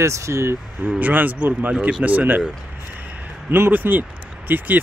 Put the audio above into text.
في جوهانسبورغ مع l'équipe nationale. Numéro 2 كيف كيف.